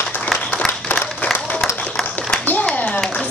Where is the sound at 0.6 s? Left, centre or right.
Left.